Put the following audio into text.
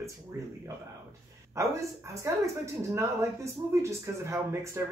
It's really about. I was kind of expecting to not like this movie just because of how mixed